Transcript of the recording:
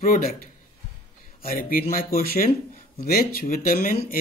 Product. I repeat my question, which vitamin